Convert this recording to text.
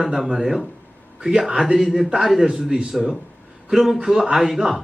한단 말이에요. 그게 아들이 딸이 될 수도 있어요. 그러면 그 아이가